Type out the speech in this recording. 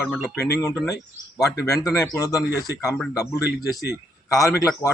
డిపార్ట్మెంట్లో పెండింగ్ ఉంటున్నాయి. వాటిని వెంటనే పునరుద్ధరణ చేసి కంపెనీ డబ్బులు రిలీజ్ చేసి కార్మికుల.